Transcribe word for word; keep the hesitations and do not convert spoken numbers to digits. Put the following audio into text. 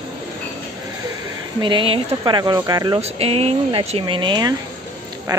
Miren estos para colocarlos en la chimenea para